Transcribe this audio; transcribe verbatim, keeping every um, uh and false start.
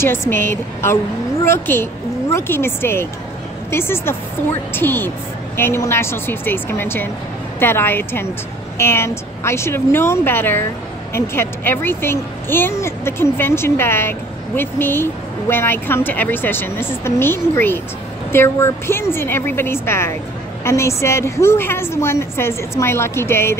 Just made a rookie, rookie mistake. This is the fourteenth annual National Sweepstakes Convention that I attend, and I should have known better and kept everything in the convention bag with me when I come to every session. This is the meet and greet. There were pins in everybody's bag, and they said, who has the one that says it's my lucky day?